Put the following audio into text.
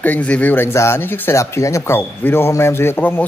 Kênh review đánh giá những chiếc xe đạp chính hãng nhập khẩu. Video hôm nay em giới thiệu các bác mẫu.